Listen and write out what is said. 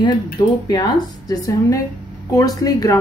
है 2 प्याज जिसे हमने कोर्सली